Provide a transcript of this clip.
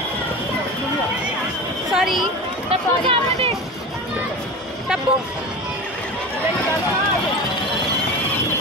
Sorry Tappu.